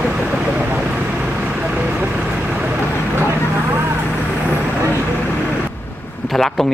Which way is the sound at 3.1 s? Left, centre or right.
Right.